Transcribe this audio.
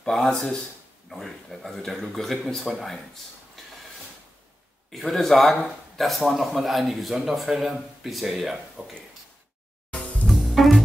Basis 0, also der Logarithmus von 1. Ich würde sagen, das waren nochmal einige Sonderfälle bis hierher. Okay.